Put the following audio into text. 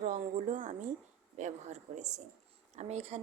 রঙগুলো আমি ব্যবহার করেছি। আমি এখানে।